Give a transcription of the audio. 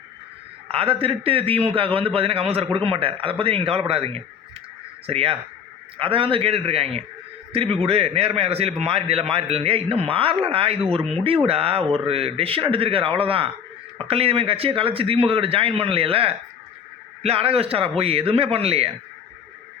அதை திருட்டு திமுக வந்து பார்த்தீங்கன்னா கமல் சார் கொடுக்க மாட்டார். அதை பற்றி நீங்கள் கவலைப்படாதீங்க, சரியா? அதை வந்து கேட்டுட்ருக்காங்க, திருப்பி கொடு, நேர்மை அரசியல் இப்போ மாறிட்டல மாறிட்டல. இன்னும் மாறலடா, இது ஒரு முடிவுடா, ஒரு டெசிஷன் எடுத்திருக்காரு, அவ்வளோதான். மக்கள் நீதி மய்யம் கட்சியை கலைச்சி திமுக கிட்ட ஜாயின் பண்ணலையில, இல்லை அடகு வச்சிட்டாரா போய்? எதுவுமே பண்ணலையே.